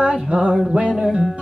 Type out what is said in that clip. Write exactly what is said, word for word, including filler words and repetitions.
Hard winter.